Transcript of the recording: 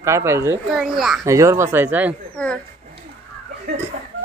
काय पाहिजे? ह्याच्यावर बसायचं आहे.